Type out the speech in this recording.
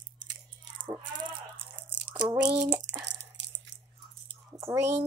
Green. Green.